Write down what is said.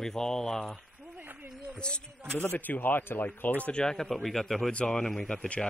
We've all, it's a little bit too hot to like close the jacket, but we got the hoods on and we got the jacket.